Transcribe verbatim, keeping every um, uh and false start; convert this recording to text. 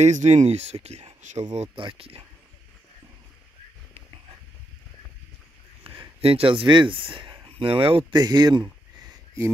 Desde o início aqui. Deixa eu voltar aqui. Gente, às vezes não é o terreno.